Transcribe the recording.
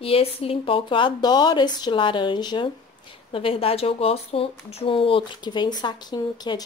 E esse Limpol, que eu adoro esse de laranja. Na verdade, eu gosto de um outro que vem em saquinho, que é de